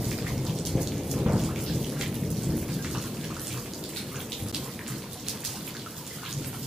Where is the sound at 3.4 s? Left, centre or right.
Centre.